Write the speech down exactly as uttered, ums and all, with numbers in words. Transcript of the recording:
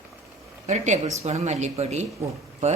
ഒരു table spoon മല്ലിപ്പൊടി, ഉപ്പ്.